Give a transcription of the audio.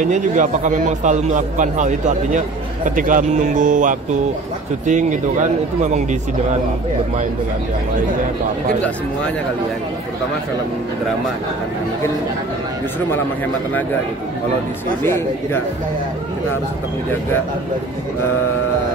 Juga apakah memang selalu melakukan hal itu, artinya ketika menunggu waktu syuting gitu kan, itu memang diisi dengan bermain dengan yang lainnya atau apa? Mungkin nggak semuanya kali ya, gitu. Terutama film drama gitu kan, mungkin justru malah menghemat tenaga gitu. Kalau di sini enggak, kita harus tetap menjaga.